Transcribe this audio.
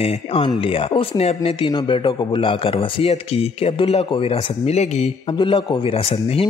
आन लिया। उसने अपने तीनों बेटों को बुलाकर वसीयत की कि अब्दुल्ला को विरासत मिलेगी, अब्दुल्ला को विरासत नहीं।